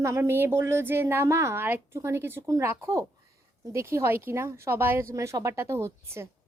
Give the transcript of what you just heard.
আমার মেয়ে বললো যে না মা, আর একটুখানি কিছুক্ষণ রাখো, দেখি হয় কি না, সবাই মানে সবারটা তো হচ্ছে।